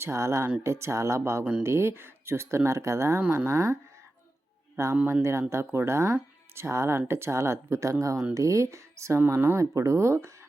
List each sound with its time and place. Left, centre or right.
0.0 s speech: right
4.8 s speech: right